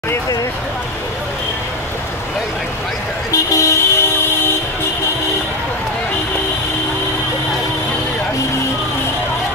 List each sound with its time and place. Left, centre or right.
3.3 s vehicle: left